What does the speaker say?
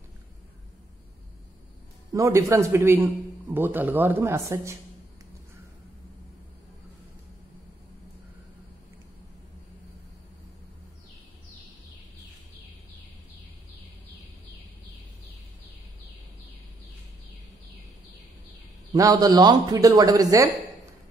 No difference between both algorithm as such. Now the long twiddle, whatever is there,